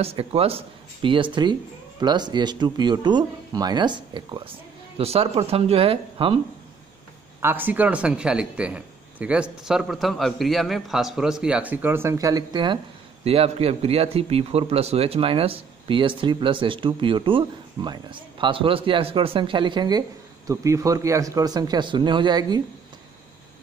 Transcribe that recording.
Aqueous, PS3 plus H2PO2 minus aqueous। तो सर्वप्रथम जो है हम ऑक्सीकरण संख्या लिखते हैं, ठीक है। सर्वप्रथम अभिक्रिया में फास्फोरस की ऑक्सीकरण संख्या लिखते हैं। तो यह आपकी अभिक्रिया थी P4 plus OH minus PS3 plus H2PO2 minus। Phosphorus की ऑक्सीकरण संख्या लिखेंगे तो P4 की ऑक्सीकरण संख्या 0 हो जाएगी।